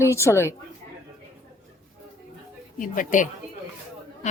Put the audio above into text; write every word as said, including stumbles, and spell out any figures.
ಇದು ಚಲೋ ಐತಿ ಇದು ಬಟ್ಟೆ.